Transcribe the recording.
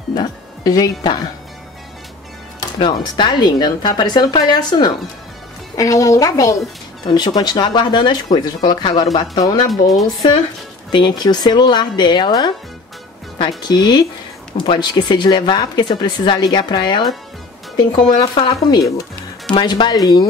Ajeitar. Pronto, tá linda. Não tá parecendo palhaço, não. Ai, ainda bem. Então deixa eu continuar guardando as coisas. Vou colocar agora o batom na bolsa. Tem aqui o celular dela. Tá aqui. Não pode esquecer de levar, porque se eu precisar ligar pra ela, tem como ela falar comigo. Umas balinhas.